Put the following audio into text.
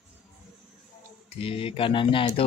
Di kanannya itu.